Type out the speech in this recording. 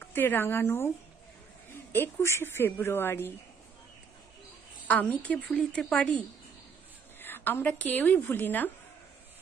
রক্তে রাঙানো 21শে ফেব্রুয়ারি আমি কে ভুলিতে পারি? আমরা কেউই ভুলি না।